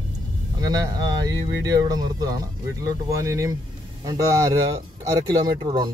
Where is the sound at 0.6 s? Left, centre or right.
Centre.